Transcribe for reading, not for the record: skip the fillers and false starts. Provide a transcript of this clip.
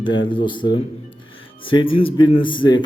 Değerli dostlarım. Sevdiğiniz birinin size